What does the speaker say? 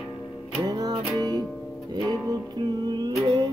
Then I'll be able to love.